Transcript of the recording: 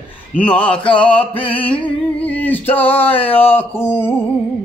Nakapistay aku.